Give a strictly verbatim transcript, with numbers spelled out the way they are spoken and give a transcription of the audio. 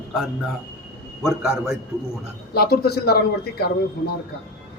लोकांना वर कारवाई सुरू होणार. लातूर तहसीलदारांवरती कारवाई होणार का?